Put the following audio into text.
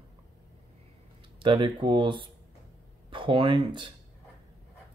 That equals